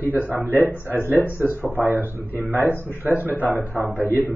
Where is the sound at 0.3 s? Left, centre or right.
Right.